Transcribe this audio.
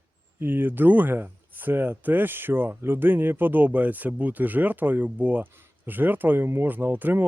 І друге, це те, що людині подобається бути жертвою, бо жертвою можна отримувати.